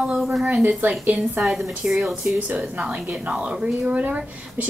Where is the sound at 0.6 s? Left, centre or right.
Right.